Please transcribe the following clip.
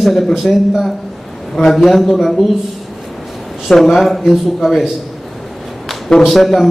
Se le presenta radiando la luz solar en su cabeza, por ser la